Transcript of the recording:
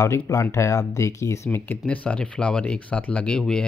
Flowering plant है। आप देखिए इसमें कितने सारे फ्लावर एक साथ लगे हुए हैं।